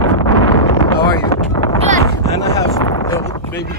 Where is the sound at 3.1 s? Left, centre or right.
Centre.